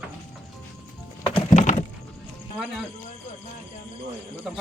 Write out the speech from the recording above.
พัดนะ บ่ต้อง